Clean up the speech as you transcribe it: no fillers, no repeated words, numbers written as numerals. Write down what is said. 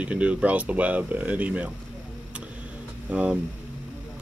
You can do is browse the web and email.